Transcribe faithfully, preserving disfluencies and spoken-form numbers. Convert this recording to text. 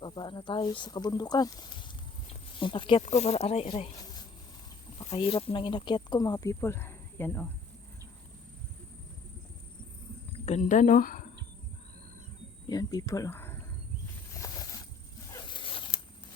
Baba na tayo sa kabundukan. Inakyat ko para aray aray. Napakahirap ng inakyat ko, mga people. Yan oh. Ganda, no? Yan, people, oh.